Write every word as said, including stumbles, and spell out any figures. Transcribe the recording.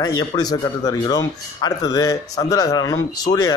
எப்படி கற்றுத் தருகிறோம். அடுத்தது சந்திரகிரகணம் சூரிய.